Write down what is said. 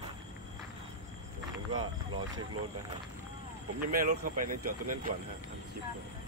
ผมก็รอเช็ครถนะครับ ผมยังไม่ให้รถเข้าไปในจอดตรงนั้นก่อนฮะทำคลิปก่อน